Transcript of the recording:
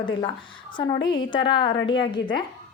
So ನೋಡಿ, ಈ ಥರ ರೆಡಿಯಾಗಿದೆ.